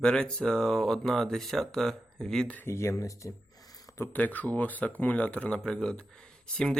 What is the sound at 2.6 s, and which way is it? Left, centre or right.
Speech, left.